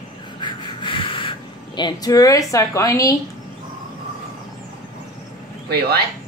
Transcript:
And tourists are going. Wait, what?